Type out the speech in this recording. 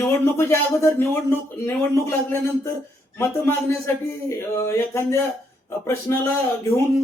निवडणुकीच्या अगोदर, निवडणूक लागल्यानंतर मत मागण्यासाठी एखाद्या प्रश्नाला घेऊन.